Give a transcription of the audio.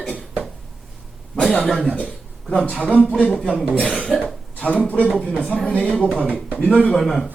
맞냐 안 맞냐? 그 다음 작은 뿔의 부피 한번 구해봐. 작은 뿔의 부피는 3분의 1 곱하기 밑넓이가 얼마야?